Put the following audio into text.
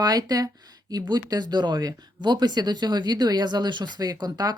І будьте здорові! В описі до цього відео я залишу свої контакти.